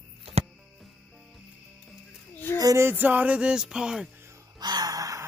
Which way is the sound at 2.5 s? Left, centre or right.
Left.